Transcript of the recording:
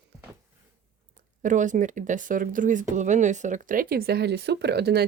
Розмір іде 42,5, 43, взагалі супер, 11.